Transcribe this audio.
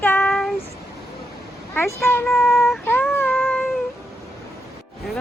Guys. Hi, Skylar. Hi.